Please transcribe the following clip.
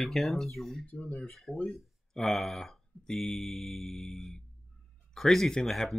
Weekend. How's your week doing? There's Hoyt. The crazy thing that happened.